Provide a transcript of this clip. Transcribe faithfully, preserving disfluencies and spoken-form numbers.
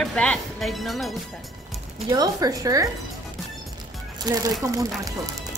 Bad. Like, no me gusta. Yo, for sure, le doy como un ocho.